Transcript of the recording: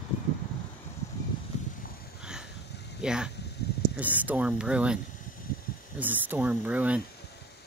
Yeah, there's a storm brewing. There's a storm brewing.